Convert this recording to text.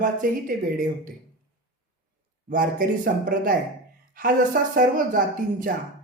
ते वेडे होते. वारकरी संप्रदाय हा जसा सर्व जातींच्या.